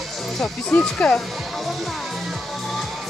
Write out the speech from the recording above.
Co, písnička?